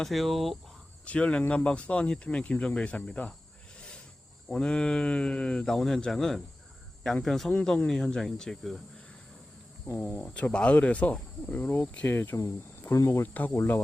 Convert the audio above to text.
안녕하세요. 지열냉난방 썬 히트맨 김정배 이사입니다. 오늘 나온 현장은 양평 성덕리 현장, 이제 저 마을에서 이렇게 좀 골목을 타고 올라와.